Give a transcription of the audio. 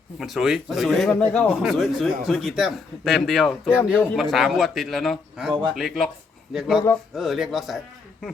มันสวย มันสวย มันไม่เข้า สวยสวยสวยกี่แต้ม แต้มเดียว แต้มเดียว มันสามงวดติดแล้วเนาะ ฮะ บอกว่า เลขล็อก เรียกล็อกเออเรียกล็อกสาย